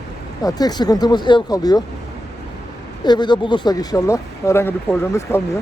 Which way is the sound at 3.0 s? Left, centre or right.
Centre.